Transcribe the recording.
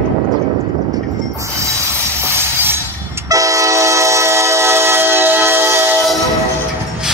(no speech)